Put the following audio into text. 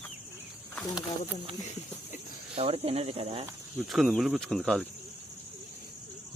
ఎవరు తినదు కదా. గుచ్చుకుంది, ముళ్ళు గుచ్చుకుంది కాలుకి.